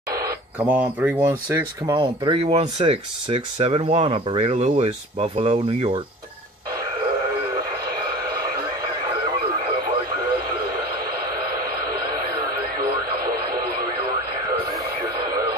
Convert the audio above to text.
Come on, 316. Come on, 316-671, Operator Lewis, Buffalo, New York. 327 or something like that. New York, Buffalo, New York. I didn't catch the number.